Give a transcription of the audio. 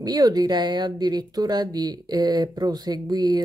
Io direi addirittura di proseguire.